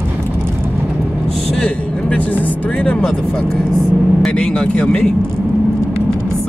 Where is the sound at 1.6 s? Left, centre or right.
Left.